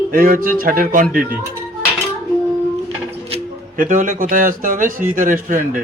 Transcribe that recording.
এই হচ্ছে ছাটের কোয়ান্টিটি। খেতে হলে কোথায় আসতে হবে? সীতা রেস্টুরেন্টে।